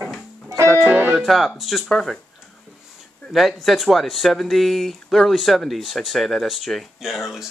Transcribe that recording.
It's not too over the top. It's just perfect. That's what, it's 70, early 70s, I'd say, that SG. Yeah, early.